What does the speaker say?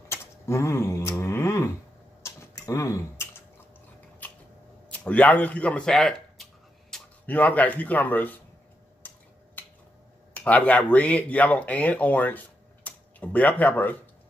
Y'all need cucumber salad? You know, I've got cucumbers. I've got red, yellow, and orange bell peppers.